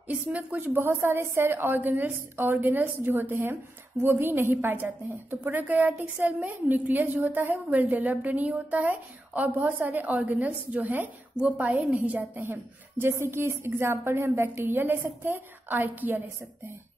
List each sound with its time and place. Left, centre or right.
0.1 s a woman's voice: right
0.7 s a woman's voice: right